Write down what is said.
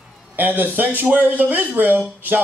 And the sanctuaries of Israel shall